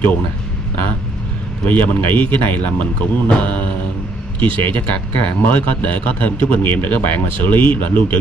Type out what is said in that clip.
Chuồng nè. Đó. Bây giờ mình nghĩ cái này là mình cũng chia sẻ cho các bạn mới có để có thêm chút kinh nghiệm để các bạn mà xử lý và lưu trữ.